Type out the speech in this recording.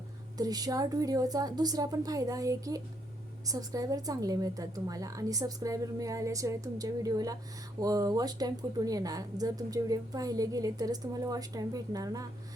तर शॉर्ट व्हिडिओचा दुसरा पण फायदा आहे की सबस्क्रायबर चांगले मिळतात तुम्हाला आणि सबस्क्रायबर मिळाल्याशिवाय तुमच्या व्हिडिओला वॉच टाईम कुठून येणार? जर तुमचे व्हिडिओ पाहिले गेले तरच तुम्हाला वॉच टाईम भेटणार ना.